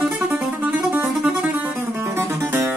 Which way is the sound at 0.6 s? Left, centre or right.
Right.